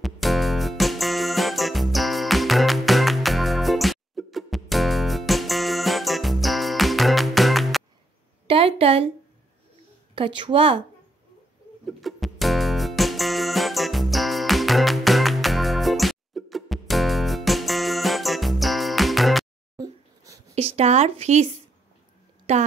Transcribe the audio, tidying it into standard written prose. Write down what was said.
Turtle, कछुआ। Starfish.